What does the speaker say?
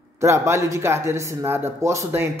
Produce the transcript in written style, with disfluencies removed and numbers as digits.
Trabalho de carteira assinada, posso dar entrada.